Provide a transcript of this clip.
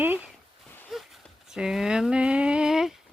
Sini.